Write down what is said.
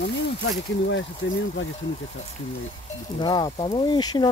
Mie nu-mi place când o aia, pe mine nu-mi place să nu te când. Da, pa mă, și.